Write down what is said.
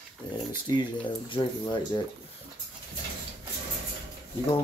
Anesthesia, I'm drinking like that. You gonna